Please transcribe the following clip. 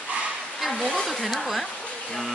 이거 먹어도 되는 거야?